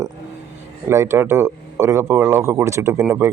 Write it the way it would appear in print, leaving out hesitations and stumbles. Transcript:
ലൈറ്റായിട്ട് ഒരു കപ്പ് വെള്ളമൊക്കെ കുടിച്ചിട്ട് പിന്നെ പോയി.